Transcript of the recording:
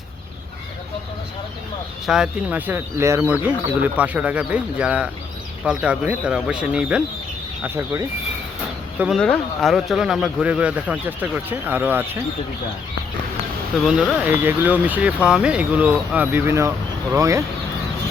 3.5 মাসের লেয়ার মুরগি, এগুলি 500 টাকা পেয়ে যারা পালতে আগ্রহী তারা অবশ্যই নিবেন আশা করি। তো বন্ধুরা আরও চলুন আমরা ঘুরে ঘুরে দেখানোর চেষ্টা করছি, আরও আছে। তো বন্ধুরা এই যেগুলো মিশরি ফার্মে, এগুলো বিভিন্ন রঙের।